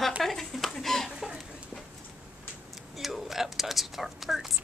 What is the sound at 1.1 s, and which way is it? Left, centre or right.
Chicken, centre.